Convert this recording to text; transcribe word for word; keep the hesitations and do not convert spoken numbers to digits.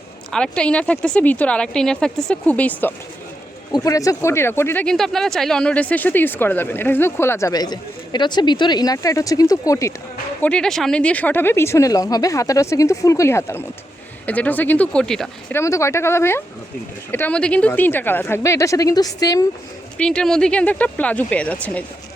আরেকটা ইনার থাকতেছে, ভিতর আরেকটা ইনার থাকতেছে, খুবই সফট। উপরে হচ্ছে কোটিটা, কোটিটা কিন্তু আপনারা চাইলে অন্য ড্রেসের সাথে ইউজ করা যাবেন। এটা কিন্তু খোলা যাবে। এই যে এটা হচ্ছে ভিতরে ইনারটা, এটা হচ্ছে কিন্তু কোটিটা। কোটিটা সামনে দিয়ে শর্ট হবে, পিছনে লং হবে। হাতাটা হচ্ছে কিন্তু ফুলকলি হাতার মধ্যে। এই যেটা হচ্ছে কিন্তু কোটিটা। এটার মধ্যে কয়টা কালার ভাইয়া? এটার মধ্যে কিন্তু তিনটা কালার থাকবে। এটার সাথে কিন্তু সেম প্রিন্টের মধ্যে কিন্তু একটা প্লাজো পেয়ে যাচ্ছেন। এই যে।